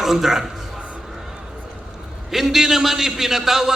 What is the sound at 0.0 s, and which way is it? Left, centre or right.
Speech, centre.